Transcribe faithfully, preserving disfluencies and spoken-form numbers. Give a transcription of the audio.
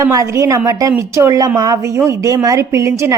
இந்த மாதிரி நம்மகிட்ட மிச்சம் உள்ள மாவையும் இதே மாதிரி பிழிஞ்சு.